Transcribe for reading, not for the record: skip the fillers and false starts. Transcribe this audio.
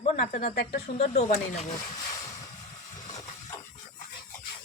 নাড়তে নাড়তে একটা সুন্দর ডো বানিয়ে নেব।